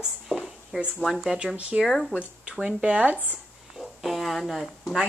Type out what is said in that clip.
Here's one bedroom here with twin beds and a nice